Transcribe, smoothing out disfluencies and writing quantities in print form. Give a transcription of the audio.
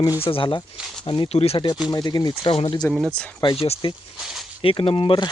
जमिनीचा झाला आणि तुरीसाठी आपल्याला माहिती आहे की निचरा होणारी जमीनच पाहिजे असते. एक नंबर.